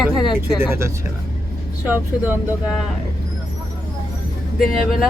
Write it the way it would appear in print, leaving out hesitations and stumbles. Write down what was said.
কিছু দেখা যাচ্ছে না, সব শুধু অন্ধকার। দিনের বেলা।